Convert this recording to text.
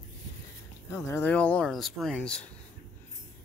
Oh, there they all are, the springs.